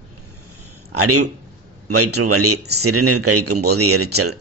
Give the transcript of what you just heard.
அடி வயிற்று வலி, சிறுநீர் கழிக்கும் போது எரிச்சல்.